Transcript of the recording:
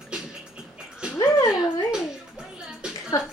Woo!